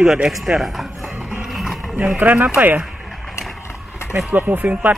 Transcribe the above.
Juga ada Xterra. Yang keren apa ya? Matchbox moving part.